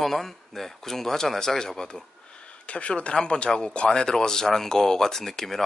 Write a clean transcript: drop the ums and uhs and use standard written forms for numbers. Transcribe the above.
원? 네, 그 정도 하잖아요. 싸게 잡아도. 캡슐 호텔 한 번 자고 관에 들어가서 자는 거 같은 느낌이라.